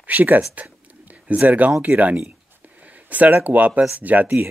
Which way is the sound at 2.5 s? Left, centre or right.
Right.